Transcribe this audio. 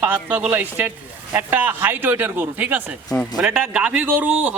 হাত পা গুলা স্ট্রেট, একটা হাইট ওয়েটের গরু, ঠিক আছে? মানে এটা গাভী গরু।